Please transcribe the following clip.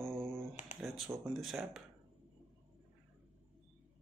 Let's open this app.